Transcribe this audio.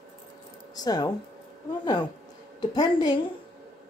So, I don't know. Depending.